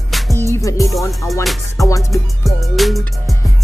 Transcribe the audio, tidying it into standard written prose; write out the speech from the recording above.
Evenly done. I want to be bold.